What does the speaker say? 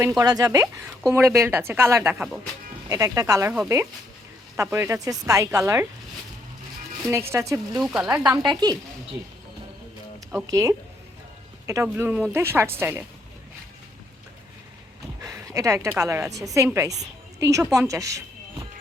Open করা যাবে, কোমরে বেল্ট আছে। কালার দেখাবো, এটা একটা কালার হবে। তারপর এটা হচ্ছে sky colour, next আছে ব্লু কালার। দামটা কি? জি। ওকে, এটাও ব্লুর মধ্যে শার্ট স্টাইলের। এটা একটা কালার আছে, সেম প্রাইস 350।